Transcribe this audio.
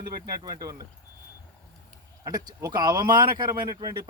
పెట్టినటువంటి ఉన్నది. అంటే ఒక అవమానకరమైనటువంటి.